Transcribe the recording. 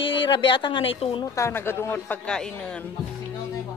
Rabi ata nga naituno ta nagadungod pagkainan.